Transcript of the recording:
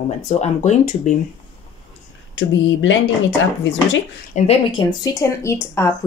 So I'm going to be blending it up vizuri, and then we can sweeten it up.